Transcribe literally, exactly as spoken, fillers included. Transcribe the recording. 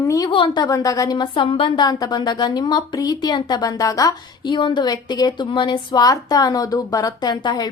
ನೀವು ಅಂತ ಬಂದಾಗ, ನಿಮ್ಮ ಸಂಬಂಧ ಅಂತ ಬಂದಾಗ, ನಿಮ್ಮ ಪ್ರೀತಿ ಅಂತ ಬಂದಾಗ ಈ ಒಂದು ವ್ಯಕ್ತಿಗೆ ತುಂಬಾನೇ ಸ್ವಾರ್ಥ ಅನ್ನೋದು ಬರುತ್ತೆ ಅಂತ.